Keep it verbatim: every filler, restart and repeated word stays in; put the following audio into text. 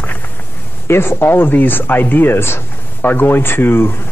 If all of these ideas are going to